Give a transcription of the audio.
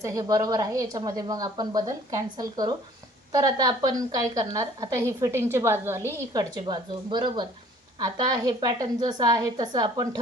हे बरोबर आहे, याच्यामध्ये मग आपण बदल कॅन्सल करू. तर आता आपण काय करणार, आता ही फिटिंगची बाजू आली, इकडची बाजू बरोबर. आता हे पॅटर्न जसं आहे तसं आपण.